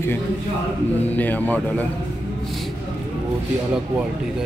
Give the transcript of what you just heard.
नया मॉडल है, बहुत ही अलग क्वालिटी का।